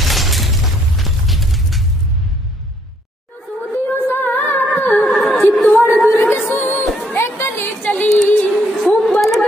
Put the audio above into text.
चित्तौड़ दुर्ग सु एकली चली।